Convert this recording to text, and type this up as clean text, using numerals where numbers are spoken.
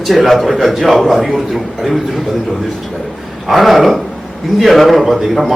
எல்லா தொலைக்காட்சியும் அவர் அறிவுறுத்தி பதிவு வந்துட்டு இருக்காரு. ஆனாலும் இந்திய அளவில் பார்த்தீங்கன்னா.